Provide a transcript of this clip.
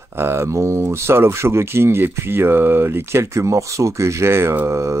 Mon Soul of Chogokin et puis les quelques morceaux que j'ai.